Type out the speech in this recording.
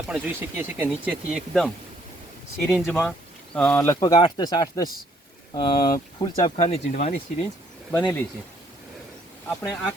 આપણે જોઈ શકીએ છીએ કે નીચેથી એકદમ સિરિંજમાં લગભગ 8 10 8 10 ફૂલ ચાબખાની ઝીંડવાની સિરિંજ બનેલી છે. આપણે આ.